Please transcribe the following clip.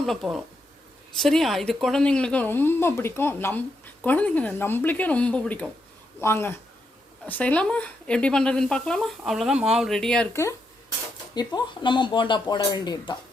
போகிறோம். சரியா? இது குழந்தைங்களுக்கு ரொம்ப பிடிக்கும். குழந்தைங்க நம்மளுக்கே ரொம்ப பிடிக்கும். வாங்க செய்யலாமா? எப்படி பண்ணுறதுன்னு பார்க்கலாமா? அவ்வளோதான், மாவு ரெடியாக இருக்குது. இப்போது நம்ம போண்டா போட வேண்டியது தான்.